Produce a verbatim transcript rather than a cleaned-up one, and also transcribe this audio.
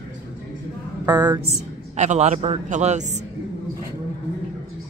Birds. I have a lot of bird pillows.